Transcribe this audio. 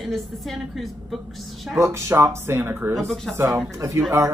And it's the Santa Cruz Bookshop. Bookshop Santa Cruz. Oh, Bookshop Santa Cruz. So if you are